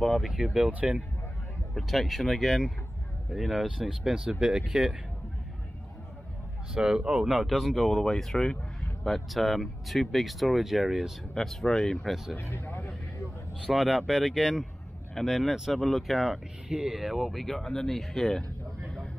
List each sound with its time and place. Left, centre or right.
0.0 s speech: centre
0.7 s speech: right
1.8 s speech: centre
6.7 s speech: centre
7.4 s speech: centre
12.4 s speech: left
13.7 s speech: centre